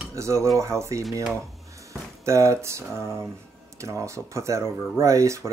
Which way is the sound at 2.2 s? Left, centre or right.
Right.